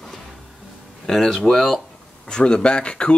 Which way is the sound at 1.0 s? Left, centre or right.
Centre.